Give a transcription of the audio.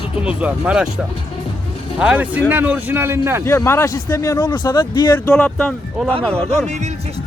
Tutumuz var Maraş'ta. Halisinden, orijinalinden. Diğer Maraş istemeyen olursa da diğer dolaptan olanlar var, doğru mu? Meyveli çeşit.